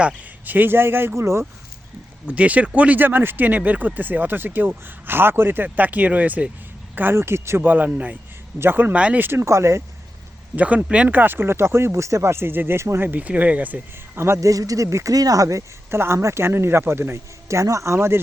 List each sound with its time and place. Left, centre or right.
0.0 s speech: right
2.2 s speech: centre; by 7.7 s right
7.7 s speech: right
8.5 s speech: right
9.0 s speech: centre
9.2 s speech: right
10.5 s speech: right
11.2 s speech: right
13.1 s speech: right
14.4 s speech: right